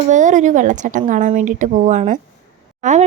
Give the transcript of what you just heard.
വേറൊരു വെള്ളച്ചാട്ടം കാണാൻ വേണ്ടിയിട്ട് പോവുകയാണ്. ആ.